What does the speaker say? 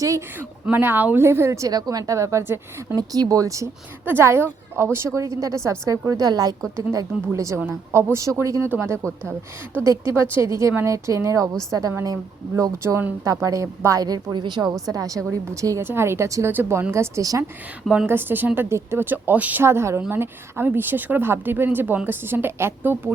মানে আউলে ফেলছি, এরকম একটা ব্যাপার যে মানে কি বলছি। তো যাই হোক, অবশ্য করে কিন্তু একটা সাবস্ক্রাইব করে দিও আর লাইক করতে কিন্তু একদম ভুলে যেও না, অবশ্য করে কিন্তু তোমাদের করতে হবে। তো দেখতে পাচ্ছ এদিকে মানে ট্রেনের অবস্থাটা, মানে লোকজন, তারপরে বাইরের পরিবেশের অবস্থাটা আশা করি বুঝেই গেছে। আর এটা ছিল হচ্ছে বনগাঁ স্টেশন। বনগাঁ স্টেশনটা দেখতে পাচ্ছ অসাধারণ, মানে আমি বিশ্বাস করে ভাবতেই পারিনি যে বনগাঁ স্টেশনটা এত।